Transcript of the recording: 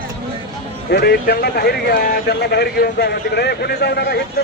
पुढे त्यांना बाहेर घ्या, त्यांना बाहेर घेऊन जावा तिकडे. कोणी जाऊ नका. इथलं.